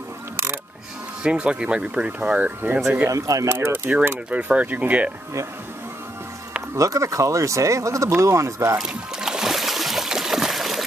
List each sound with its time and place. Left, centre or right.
1.2 s speech: centre
3.1 s speech: right
3.4 s speech: right
4.3 s speech: centre
6.8 s speech: right
8.8 s music: centre